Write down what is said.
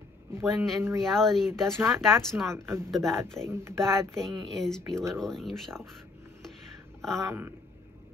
When in reality, that's not the bad thing. The bad thing is belittling yourself.